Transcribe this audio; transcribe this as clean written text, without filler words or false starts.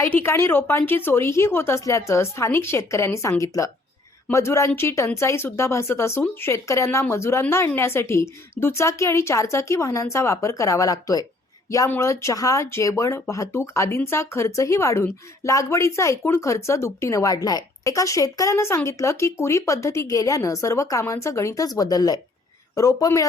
काही ठिकाणी रोपांची चोरीही होत असल्याचं स्थानिक शेतकऱ्यांनी सांगितलं. मजुरांची टंचाई सुद्धा भासत असून शेतकऱ्यांना मजुरांना आणण्यासाठी दुचाकी आणि चारचाकी वाहनांचा वापर करावा लागतोय. यामुळं चहा, जेवण, वाहतूक आदींचा खर्चही वाढून लागवडीचा एकूण खर्च दुपटीनं वाढलाय. एका शेतकऱ्यानं सांगितलं की कुरी पद्धती गेल्यानं सर्व कामांचं गणितच बदललंय. रोपं मिळत.